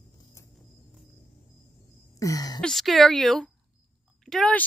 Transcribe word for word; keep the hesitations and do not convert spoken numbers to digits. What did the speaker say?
Scare you? Did I